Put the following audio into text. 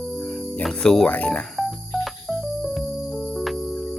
ยังสู้ไหวนะ